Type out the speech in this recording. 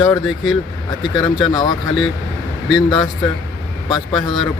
त्यावर देखील अतिक्रमच्या नावाखाली बिनधास्त 5-5 हजार रुपये.